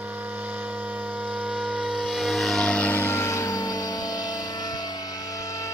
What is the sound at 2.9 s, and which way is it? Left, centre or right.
Music, left.